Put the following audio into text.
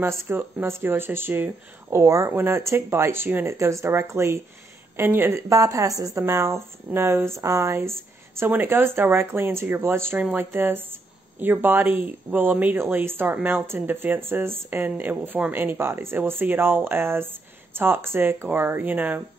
muscular tissue, or when a tick bites you and it goes directly and it bypasses the mouth, nose, eyes. So when it goes directly into your bloodstream like this, your body will immediately start mounting defenses and it will form antibodies. It will see it all as toxic or, you know,